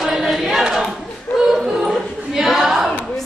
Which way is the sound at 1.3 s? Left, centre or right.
Left.